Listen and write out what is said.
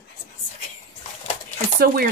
It smells so good. It's so weird.